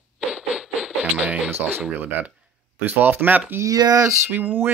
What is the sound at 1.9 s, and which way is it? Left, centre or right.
Speech, right.